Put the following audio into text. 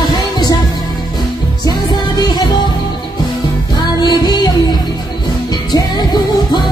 海面上，潇洒的海波，把你的忧郁全部抛。